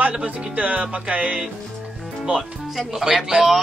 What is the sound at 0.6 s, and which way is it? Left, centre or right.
Music, right.